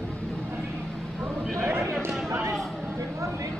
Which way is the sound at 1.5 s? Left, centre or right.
Right.